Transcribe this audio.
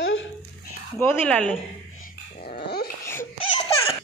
गोदी ला ले।